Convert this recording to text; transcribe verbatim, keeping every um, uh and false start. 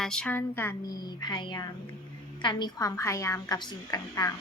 Passion การมีพยายาม การมีความพยายามกับสิ่งต่างๆ